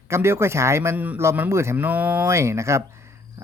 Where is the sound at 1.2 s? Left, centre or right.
Right.